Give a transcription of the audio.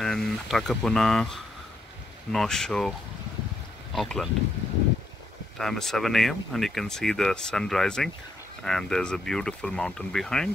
In Takapuna, North Shore, Auckland. Time is 7 a.m. and you can see the sun rising and there's a beautiful mountain behind.